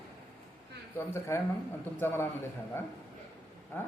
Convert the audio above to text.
तो आमचं खाय मग आणि तुमचं आम्हाला आणून द्या खायला. हा.